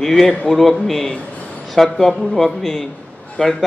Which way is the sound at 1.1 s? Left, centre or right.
Left.